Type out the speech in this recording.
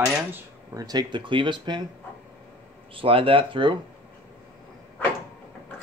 Ends. We're going to take the clevis pin, slide that through.